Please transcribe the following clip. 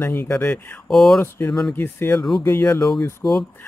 नहीं कर रहे और स्टीलमैन की सेल रुक गई है। लोग इसको